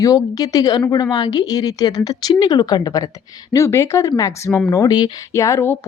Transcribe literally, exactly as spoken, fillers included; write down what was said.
ಯೋಗ್ಯತೆಗೆ ಅನುಗುಣವಾಗಿ ಈ ರೀತಿಯಾದಂಥ ಚಿಹ್ನೆಗಳು ಕಂಡು ಬರುತ್ತೆ. ನೀವು ಬೇಕಾದರೆ ಮ್ಯಾಕ್ಸಿಮಮ್ ನೋಡಿ, ಯಾರು.